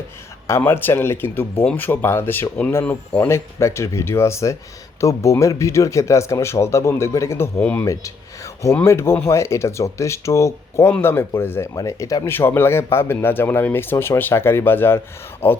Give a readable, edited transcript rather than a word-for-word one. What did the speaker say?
আমার চ্যানেলে কিন্তু বোম সহ বাংলাদেশের অন্যান্য অনেক প্রোডাক্টের ভিডিও আছে। তো বোমের ভিডিওর ক্ষেত্রে আজকে আমরা সলতা বোম দেখবো। এটা কিন্তু হোমমেড বোম হয়। এটা যথেষ্ট কম দামে পড়ে যায়, মানে এটা আপনি সব এলাকায় পাবেন না। যেমন আমি ম্যাক্সিমাম সময় শাঁখারি বাজার অথবা